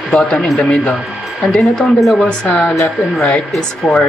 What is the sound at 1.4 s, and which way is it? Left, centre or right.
Speech, centre.